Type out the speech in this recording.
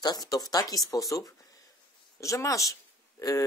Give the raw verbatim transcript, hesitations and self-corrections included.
to w taki sposób, że masz